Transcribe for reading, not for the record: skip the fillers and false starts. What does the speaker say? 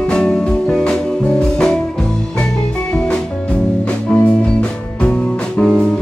(no speech)